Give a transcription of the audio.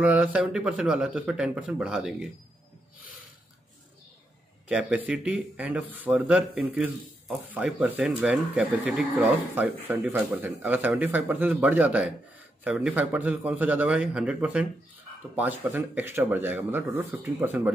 वाला 70% वाला है, तो इस पर 10% बढ़ा देंगे। Capacity and further increase of 5% when capacity cross 75%। अगर 75% से बढ़ जाता है, 75% कौन सा ज़्यादा भाई 100%, तो 5% एक्स्ट्रा बढ़ जाएगा, मतलब टोटल 15% बढ़।